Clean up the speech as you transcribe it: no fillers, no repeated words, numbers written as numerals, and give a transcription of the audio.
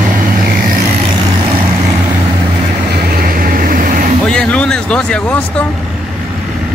Hoy es lunes 2 de agosto.